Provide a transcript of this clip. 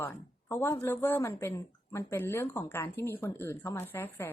อน เพราะว่า Lover มันเป็นเรื่องของการที่มีคนอื่นเข้ามาแทรกแซง